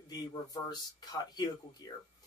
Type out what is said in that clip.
The reverse cut helical gear.